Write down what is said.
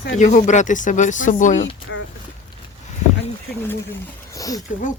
Його брати з собою. Спасли, а ничего не можем. Ну, что,